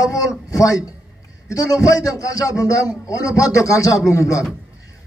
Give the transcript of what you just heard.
Ol fait. Yu tok long fait em kalsa blo mipla, em wanpela part blo kalsa blo mipla.